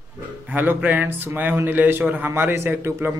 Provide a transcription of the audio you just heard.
Hello friends, मैं हूं नीलेश और हमारे इस एक्टिव प्लम्बर।